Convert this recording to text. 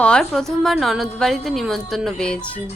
পর প্রথমবার ননদ বাড়িতে নিমন্ত্রণ পেয়েছি।